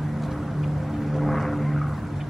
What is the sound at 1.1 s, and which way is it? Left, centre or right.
Vehicle, centre.